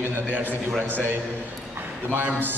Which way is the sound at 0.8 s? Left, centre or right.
Right.